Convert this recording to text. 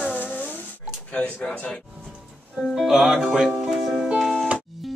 Okay, it's gonna take. Oh, I quit.